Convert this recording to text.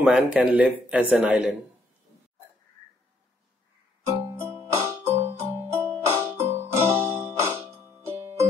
Man can live as an island.